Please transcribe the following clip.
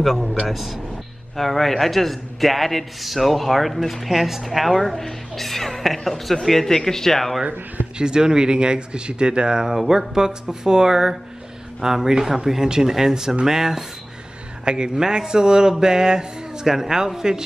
Go home, guys. All right, I just dadded so hard in this past hour. I helped Sophia take a shower. She's doing reading eggs because she did workbooks before, reading comprehension and some math. I gave Max a little bath. He's got an outfit.